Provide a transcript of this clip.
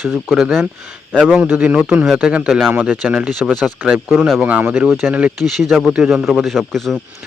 সুযোগ করে দেন এবং যদি নতুন হয়ে থাকেন তাহলে আমাদের চ্যানেলটি সবাই সাবস্ক্রাইব করুন এবং আমাদের ওই চ্যানেলে কৃষি যাবতীয় যন্ত্রপাতি সব কিছু।